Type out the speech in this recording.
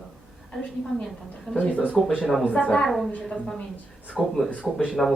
Ale już nie pamiętam. Trochę mi się To nic, skupmy się na muzyce. Zatarło mi się to w pamięci. Skupmy się na muzyce.